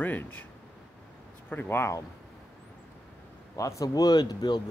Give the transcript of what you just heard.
Ridge. It's pretty wild. Lots of wood to build.